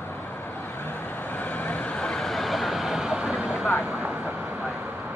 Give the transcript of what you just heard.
Put him in your bag.